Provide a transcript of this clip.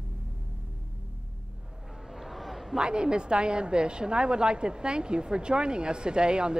My name is Diane Bish, and I would like to thank you for joining us today on the